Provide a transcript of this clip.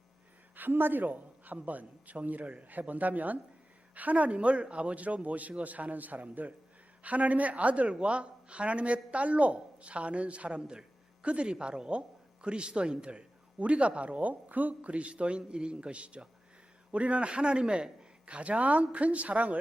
한마디로 한번 정의를 해본다면 하나님을 아버지로 모시고 사는 사람들, 하나님의 아들과 하나님의 딸로 사는 사람들, 그들이 바로 그리스도인들, 우리가 바로 그 그리스도인인 것이죠. 우리는 하나님의 가장 큰 사랑을